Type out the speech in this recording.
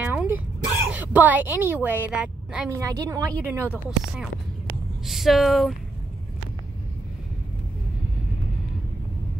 But anyway, I mean, I didn't want you to know the whole sound. So.